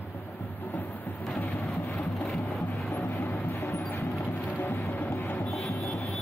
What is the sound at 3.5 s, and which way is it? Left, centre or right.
Music, left.